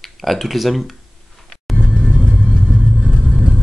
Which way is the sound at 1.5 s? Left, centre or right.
Centre.